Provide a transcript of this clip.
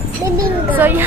Bibingka. So,